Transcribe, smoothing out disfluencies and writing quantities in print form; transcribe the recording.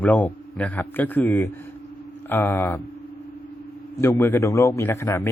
โลกนะครับ ก็คือ ดวงเมืองกับดวงโลกมีลัคนาเม